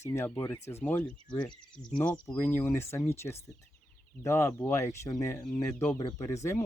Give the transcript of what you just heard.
Сім'я бореться з моллю, ви дно повинні вони самі чистити. Да, буває, якщо не добре перезиму.